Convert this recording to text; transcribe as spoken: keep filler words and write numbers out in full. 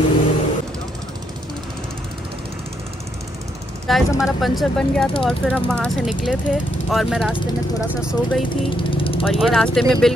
Guys हमारा puncture बन गया था और फिर हम वहाँ से निकले थे और मैं रास्ते में थोड़ा सा सो गई थी और ये रास्ते में बिल्कुल।